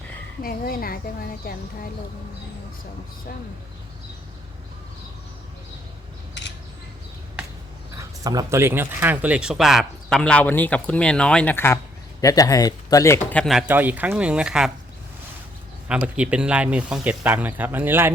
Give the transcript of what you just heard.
แม่เงยหนาจังเลยนะจันท้ายลงหนึ่งสองสาม สำหรับตัวเลขแนวทางตัวเลขโชคลาภตำราวันนี้กับคุณแม่น้อยนะครับ เดี๋ยวจะให้ตัวเลขแคปหน้าจออีกครั้งหนึ่งนะครับ เอาเมื่อกี้เป็นลายมือของเกตตังนะครับ อันนี้ลาย